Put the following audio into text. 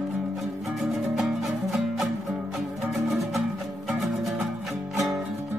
(no speech)